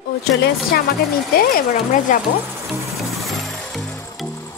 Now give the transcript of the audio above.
ও চলে এসছে আমাকে নিতে, এবার আমরা যাব।